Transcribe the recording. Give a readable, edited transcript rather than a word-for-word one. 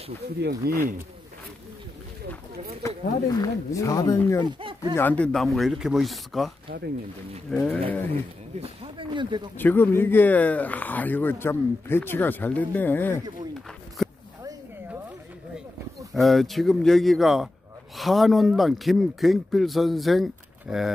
수령이 400년 400년 뿐이 안 된 나무가 이렇게 멋있을까? 400년 전에. 예. 지금 이게, 아, 이거 참 배치가 잘 됐네. 지금 여기가 환원당 김굉필 선생.